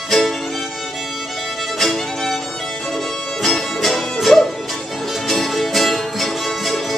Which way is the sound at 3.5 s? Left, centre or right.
Centre.